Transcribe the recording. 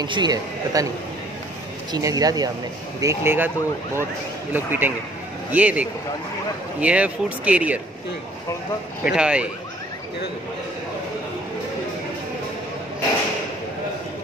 है, पता नहीं, चीना गिरा दिया हमने, देख लेगा तो बहुत ये लोग पीटेंगे। ये देखो, ये है फूड्स कैरियर, मिठाई।